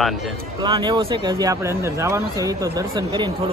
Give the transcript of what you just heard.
Plan છે? Plan એવો છે કે હજી આપણે અંદર જવાનું છે, એ તો દર્શન કરીને થોડું.